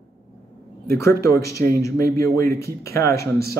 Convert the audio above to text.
The crypto exchange may be a way to keep cash on